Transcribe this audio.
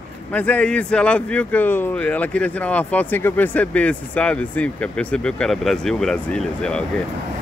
Mas é isso, ela viu que ela queria tirar uma foto sem que eu percebesse, sabe? Assim, porque percebeu que era Brasil, Brasília, sei lá o quê.